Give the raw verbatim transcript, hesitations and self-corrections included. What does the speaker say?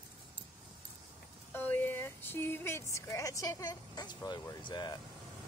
Oh yeah, she made scratch in it. That's probably where he's at.